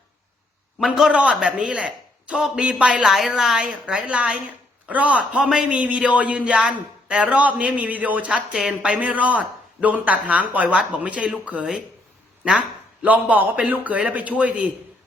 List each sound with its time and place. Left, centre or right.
1.1 s speech: right
3.1 s a woman's voice: centre
5.5 s speech: centre